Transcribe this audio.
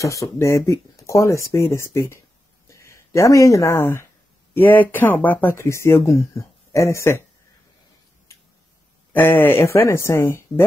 So daabi, call a spade a spade. Deɛ ama yɛn nyinaa yɛreka Obaapa Christy agum no ɛne sɛ yɛfrɛ no sɛn?